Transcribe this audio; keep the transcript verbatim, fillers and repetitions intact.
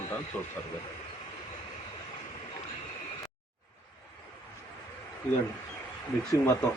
ఉంటాను, చూస్తారు కదా. ఇదిగోండి మిక్సింగ్ మొత్తం.